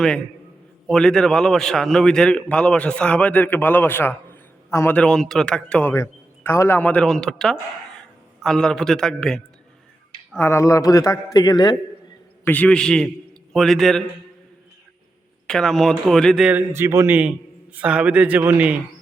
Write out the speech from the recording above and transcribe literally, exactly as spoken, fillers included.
অলিদের ভালোবাসা, নবীদের ভালোবাসা, সাহাবাদেরকে ভালোবাসা আমাদের অন্তরে থাকতে হবে। তাহলে আমাদের অন্তরটা আল্লাহর প্রতি থাকবে। আর আল্লাহর প্রতি থাকতে গেলে বেশি বেশি অলিদের কেরামত, অলিদের জীবনী, সাহাবিদের জীবনী।